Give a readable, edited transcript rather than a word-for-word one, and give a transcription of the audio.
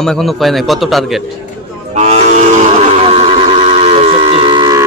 এখনো কয় নাই, কত টার্গেট? 65।